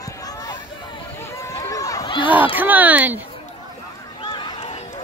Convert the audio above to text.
Oh, come on.